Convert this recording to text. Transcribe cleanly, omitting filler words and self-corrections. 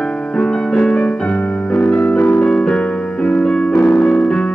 (no speech)